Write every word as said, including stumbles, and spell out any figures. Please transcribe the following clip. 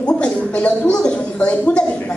Culpa de un pelotudo que es un hijo de puta que es una